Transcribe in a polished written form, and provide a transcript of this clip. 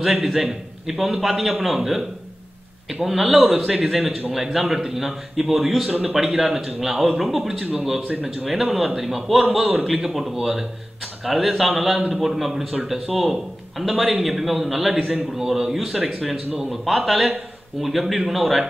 Website design இப்போ வந்து பார்த்தீங்க அப்படின்னா வந்து இப்போ வந்து நல்ல ஒரு வெப்சைட் டிசைன் வச்சுக்கோங்களேன். எக்ஸாம்பிள் எடுத்தீங்கன்னா இப்போ ஒரு யூசர் வந்து படிக்கிறாருன்னு வச்சுக்கோங்களேன், அவருக்கு ரொம்ப பிடிச்சிருக்கு உங்க வெப்சைட்னு வச்சுக்கோங்க. என்ன பண்ணுவார் தெரியுமா? போகும்போது ஒரு கிளிக்கை போட்டு போவார், கழுதே நல்லா இருந்துட்டு போட்டுமே அப்படின்னு சொல்லிட்டு. ஸோ அந்த மாதிரி நீங்கள் எப்பயுமே வந்து நல்ல டிசைன் கொடுங்க. ஒரு யூசர் எக்ஸ்பீரியன்ஸ் வந்து உங்களுக்கு பார்த்தாலே உங்களுக்கு எப்படி இருக்குன்னா ஒரு